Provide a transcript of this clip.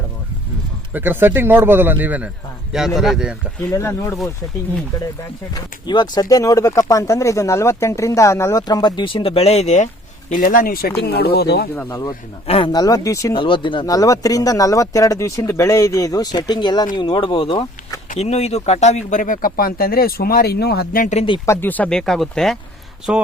ಬೇಕಾದ್ರೆ ಸೆಟ್ಟಿಂಗ್ ನೋಡ್ಬೋದಲ್ಲ ನೀವೇನೆ, ಯಾವ ತರ ಇದೆ ಅಂತ. ಇಲ್ಲೆಲ್ಲ ನೋಡ್ಬೋದು ಸೆಟ್ಟಿಂಗ್ ಈ ಕಡೆ ಬ್ಯಾಕ್ ಸೈಡ್. ಇವಾಗ ಸದ್ಯ ನೋಡ್ಬೇಕಪ್ಪ ಅಂತಂದ್ರೆ ಇದು 48ರಿಂದ 49 ದಿವಸದಿಂದ ಬೆಳೆ ಇದೆ. ಇಲ್ಲೆಲ್ಲ ನೀವು ಸೆಟ್ಟಿಂಗ್ ನೋಡ್ಬೋದು. 40 ದಿನ. 40 ದಿವಸದಿಂದ. 40 ದಿನ. 40ರಿಂದ 42 ದಿವಸದಿಂದ ಬೆಳೆ ಇದೆ ಇದು. ಸೆಟ್ಟಿಂಗ್ ಎಲ್ಲ ನೀವು ನೋಡ್ಬೋದು. ಇನ್ನು ಇದು ಕಟಾವಿಗೆ ಬರಬೇಕಪ್ಪ ಅಂತಂದ್ರೆ ಸುಮಾರು ಇನ್ನೂ 18ರಿಂದ 20 ದಿವಸ ಬೇಕಾಗುತ್ತೆ. ಸೊ.